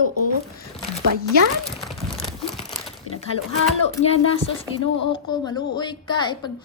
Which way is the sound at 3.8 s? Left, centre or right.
Centre.